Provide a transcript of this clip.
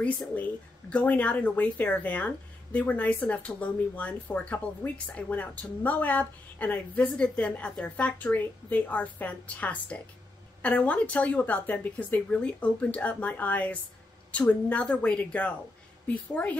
Recently, going out in a Wayfarer van. They were nice enough to loan me one for a couple of weeks. I went out to Moab and I visited them at their factory. They are fantastic. And I want to tell you about them because they really opened up my eyes to another way to go. Before I